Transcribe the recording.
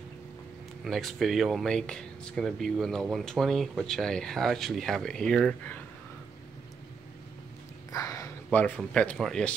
Next video I'll make is gonna be on the 120, which I actually have it here. Bought it from PetSmart yesterday.